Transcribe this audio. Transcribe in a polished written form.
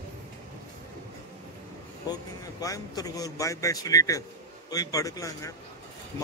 ஓகேங்க, கோயம்புத்தூருக்கு ஒரு பாய் பாய் சொல்லிட்டு போய் படுக்கலாங்க.